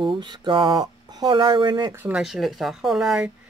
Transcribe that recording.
Got holo in it, because I know she likes her holo.